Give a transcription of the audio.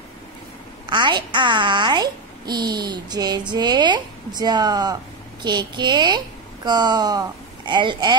I E J J J K K K L.